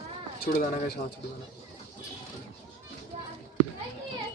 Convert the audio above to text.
ছোট দানা, সাদা ছোট দানা।